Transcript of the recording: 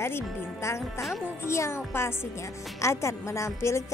Dari bintang tamu yang pastinya akan menampilkan.